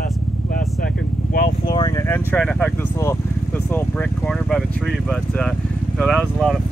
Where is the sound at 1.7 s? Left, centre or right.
Centre.